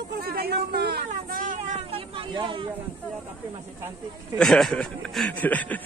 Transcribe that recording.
Kalau sudah 60 mah lansia. Ya, iya lansia tapi masih cantik.